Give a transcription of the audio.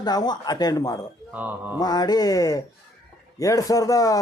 ನಾವು ಅಟೆಂಡ್ ಮಾಡ್ದೆ. ಮಾಡಿ 2000.